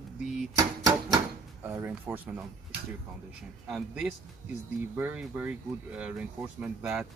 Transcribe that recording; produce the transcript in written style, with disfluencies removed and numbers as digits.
The upper reinforcement of steel foundation, and this is the very, very good reinforcement that.